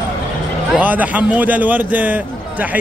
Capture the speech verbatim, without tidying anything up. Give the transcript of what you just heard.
وهذا حموده الورده. تحية.